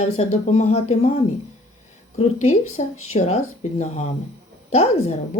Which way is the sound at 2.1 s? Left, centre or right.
Left.